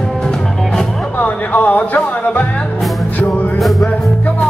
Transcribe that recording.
Come on, you all join the band. Join the band. Come on.